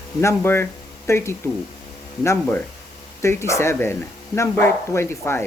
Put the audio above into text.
Number 32, number 37, number 25.